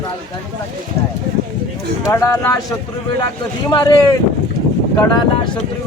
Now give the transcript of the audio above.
राजधानीचा किल्ला आहे. गडाला शत्रुवेडा कधी मारेल? गडाला शत्रू.